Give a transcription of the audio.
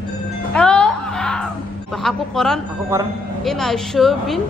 Waxaa ku qoran Ku qoran inaa shopping.